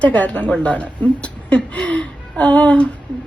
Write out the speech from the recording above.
കാരണം കൊണ്ടാണ്.